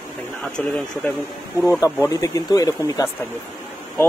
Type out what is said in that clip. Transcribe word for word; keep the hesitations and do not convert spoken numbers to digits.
দেখেন আঁচলের অংশটা এবং পুরোটা বডিতে কিন্তু এরকমই কাজ থাকবে।